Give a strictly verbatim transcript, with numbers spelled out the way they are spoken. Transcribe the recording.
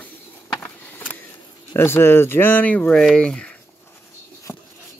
This is Johnny Ray.